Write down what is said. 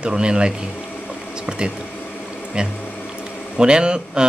Turunin lagi seperti itu ya. Kemudian